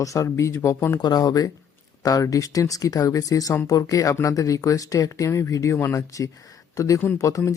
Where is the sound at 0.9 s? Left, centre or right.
Left.